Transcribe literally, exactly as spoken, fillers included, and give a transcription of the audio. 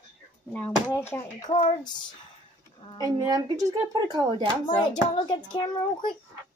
Now, I'm gonna count your cards. Um, And then I'm just gonna put a color down. So. Maya, don't look at the camera real quick.